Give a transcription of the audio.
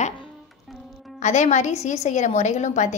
அதே மாதிரி சீர் செய்கிற முறைகளும்.